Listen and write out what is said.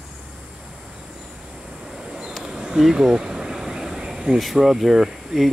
Eagle in the shrubs there eating.